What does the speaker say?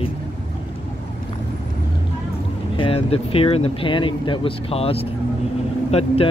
And the fear and the panic that was caused. But